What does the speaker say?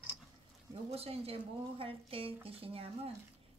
요것은 이제 뭐 할 때 드시냐면